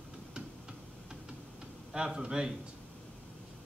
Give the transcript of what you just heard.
F of 8.